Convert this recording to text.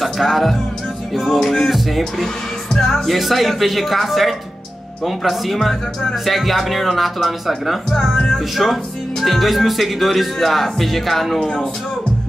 Cara, evoluindo sempre. E é isso aí, PGK, certo? Vamos pra cima. Segue Abner Nonato lá no Instagram. Fechou? Tem 2 mil seguidores da PGK no.